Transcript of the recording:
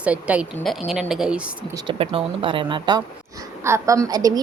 സെറ്റായിട്ടുണ്ട്. എങ്ങനെയുണ്ട് ഗൈസ്? നിങ്ങൾക്ക് ഇഷ്ടപ്പെട്ടോ എന്ന് പറയണം കേട്ടോ. അപ്പം എന്റെ.